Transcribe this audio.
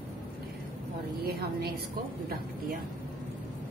और ये हमने इसको ढक दिया।